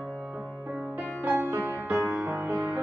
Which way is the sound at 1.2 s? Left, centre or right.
Right.